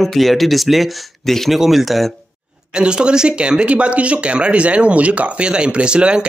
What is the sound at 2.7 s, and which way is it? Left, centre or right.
Speech, right.